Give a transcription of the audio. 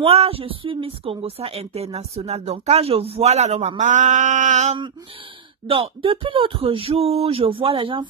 Moi, je suis Miss Kongossa International. Donc, quand je vois là, maman. Donc, depuis l'autre jour, je vois les gens.